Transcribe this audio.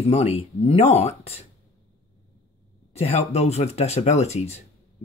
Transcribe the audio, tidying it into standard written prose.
Money, not to help those with disabilities.